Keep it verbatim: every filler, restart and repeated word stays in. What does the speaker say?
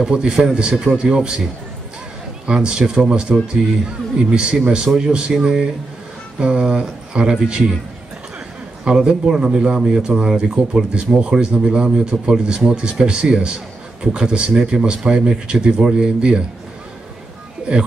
Από ό,τι φαίνεται σε πρώτη όψη, αν σκεφτόμαστε ότι η μισή Μεσόγειος είναι α, αραβική. Αλλά δεν μπορούμε να μιλάμε για τον αραβικό πολιτισμό χωρίς να μιλάμε για τον πολιτισμό της Περσίας, που κατά συνέπεια μας πάει μέχρι και τη Βόρεια Ινδία.